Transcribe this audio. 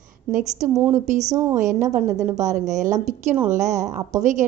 Next 3 பீஸும் என்ன பண்ணுதுன்னு பாருங்கள். எல்லாம் பிக்கணும்ல, அப்போவே.